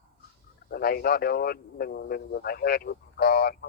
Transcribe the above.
ตัวไหนอีกเนาะเดี๋ยวหนึ่งหนึ่งอยู่ไหนเออดูก่อน